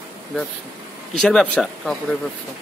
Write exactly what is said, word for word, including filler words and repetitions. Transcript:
ব্যবসা। কিসের ব্যবসা? কাপড়ের ব্যবসা।